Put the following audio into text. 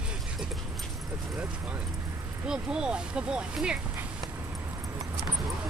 That's fine. Good boy. Good boy. Come here.